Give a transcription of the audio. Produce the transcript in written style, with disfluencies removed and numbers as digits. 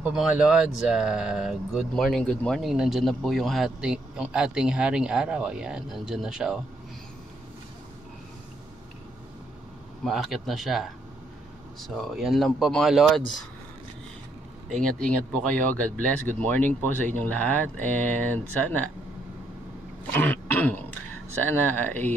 Po mga Lods, good morning, good morning. Nandiyan na po yung ating haring araw. Ayan, nandiyan na siya oh. Maakyat na siya. So, yan lang po mga Lods. Ingat-ingat po kayo. God bless. Good morning po sa inyong lahat. And sana ay